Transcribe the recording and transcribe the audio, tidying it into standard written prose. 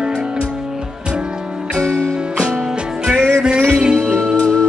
Baby.